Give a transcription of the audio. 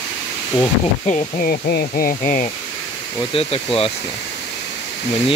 О-хо-хо-хо-хо-хо. Вот это классно. Мне